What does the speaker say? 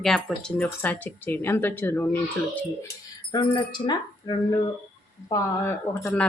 Gap వచ్చింది ఒకసారి check చేయండి. ఎంత వచ్చింది? 2 ఇంచులు వచ్చింది. 2 వచ్చిన 2 1.5.